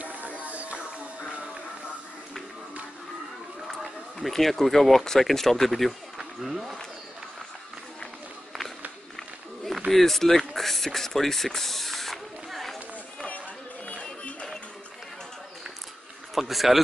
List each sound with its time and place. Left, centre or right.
0.0 s music: right
4.2 s speech: centre
9.8 s mechanisms: centre
13.8 s music: left
16.3 s speech: centre